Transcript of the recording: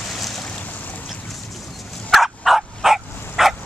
(no speech)